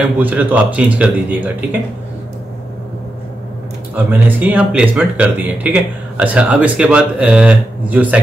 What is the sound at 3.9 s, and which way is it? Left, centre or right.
Speech, centre.